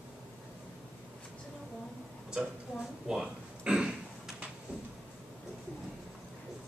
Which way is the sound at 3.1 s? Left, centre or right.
Centre.